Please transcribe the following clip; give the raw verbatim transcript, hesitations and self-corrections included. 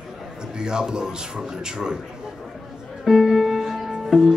The Diablos from Detroit.